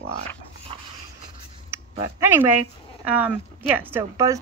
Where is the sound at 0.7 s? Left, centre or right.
Centre.